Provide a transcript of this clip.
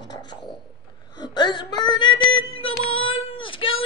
Let's burn it in, come on, Skelly.